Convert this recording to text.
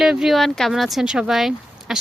Everyone, কেমন আছেন সবাই?